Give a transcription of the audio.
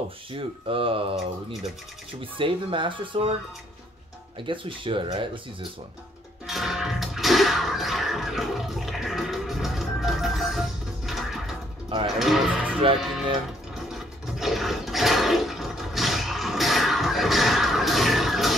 Oh, shoot. We need to... Should we save the Master Sword? I guess we should, right? Let's use this one. Alright, everyone's distracting them.